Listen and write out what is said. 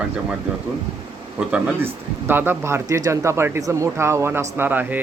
माध्यमातून होताना दिसते. दादा, भारतीय जनता पार्टीचं मोठं आव्हान असणार आहे.